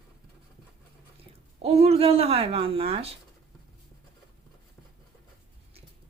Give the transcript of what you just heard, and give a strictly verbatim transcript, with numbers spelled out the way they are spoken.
Omurgalı hayvanlar.